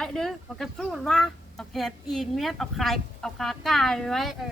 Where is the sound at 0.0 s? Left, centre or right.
Centre.